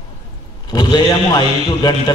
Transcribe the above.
ఉదయం 5 గంటల.